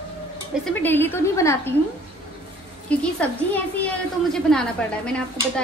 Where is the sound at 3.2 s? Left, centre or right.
Centre.